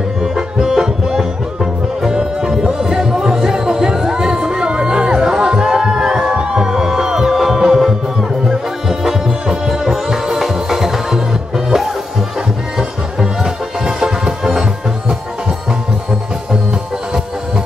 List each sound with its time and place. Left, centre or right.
0.2 s music: centre